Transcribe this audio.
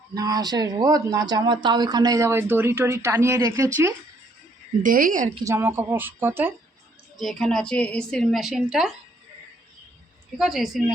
না আসে রোদ না জামা, তাও এখানে দেখো দড়ি টড়ি টানিয়ে রেখেছি, দেই আর কি জামা কাপড় শুকাতে। যে এখানে আছে এসির মেশিনটা, ঠিক আছে, এসির।